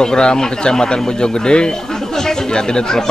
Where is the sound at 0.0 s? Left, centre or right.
Left.